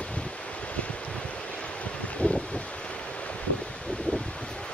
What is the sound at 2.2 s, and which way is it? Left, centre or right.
Wind, left.